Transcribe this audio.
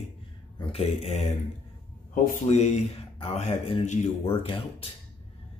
Okay, and hopefully I'll have energy to work out.